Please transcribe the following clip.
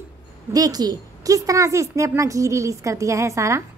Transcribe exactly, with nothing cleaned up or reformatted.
देखिए किस तरह से इसने अपना घी रिलीज कर दिया है सारा।